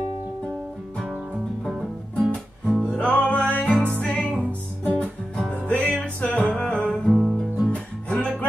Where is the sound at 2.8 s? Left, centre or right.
Left.